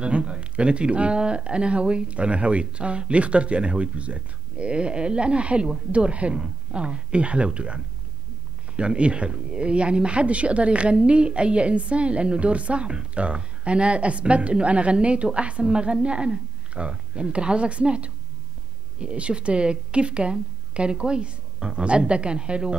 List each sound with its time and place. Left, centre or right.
0.0 s a woman's voice: right